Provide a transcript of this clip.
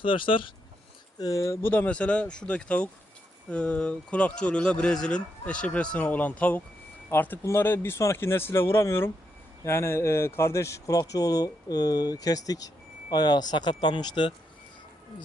Arkadaşlar bu da mesela şuradaki tavuk Kulakçıoğlu'yla Brezilya'nın eşleşmesine olan tavuk. Artık bunları bir sonraki nesile vuramıyorum. Yani kardeş Kulakçıoğlu kestik. Ayağı sakatlanmıştı.